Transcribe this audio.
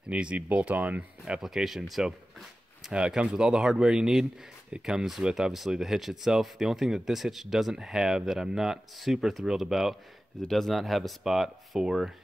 an easy bolt-on application. So it comes with all the hardware you need. It comes with obviously the hitch itself. The only thing that this hitch doesn't have that I'm not super thrilled about is it does not have a spot for